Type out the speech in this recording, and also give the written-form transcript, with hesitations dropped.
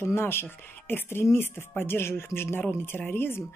Наших экстремистов, поддерживающих международный терроризм.